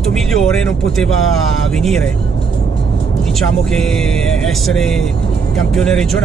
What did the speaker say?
Migliore non poteva venire. Diciamo che essere campione regionale.